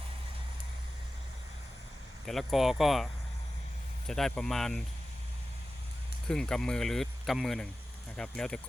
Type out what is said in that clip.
แต่ละกอก็ จะได้ประมาณ ครึ่งกำมือหรือกำมือหนึ่งนะครับ แล้วแต่